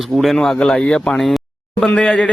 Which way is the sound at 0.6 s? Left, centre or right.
Centre.